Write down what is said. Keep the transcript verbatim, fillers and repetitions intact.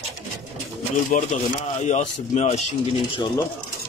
دول برضه يا جماعة اي قص ب مية وعشرين جنيه ان شاء الله.